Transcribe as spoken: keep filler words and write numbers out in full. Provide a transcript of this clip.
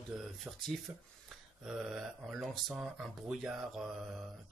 Furtif euh, en lançant un brouillard euh,